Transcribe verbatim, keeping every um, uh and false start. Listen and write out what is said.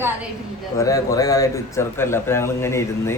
കുറെ കുറെ കാലമായിട്ട് ഉച്ചർക്കല്ല. അപ്പൊ ഞങ്ങൾ ഇങ്ങനെ ഇരുന്ന്.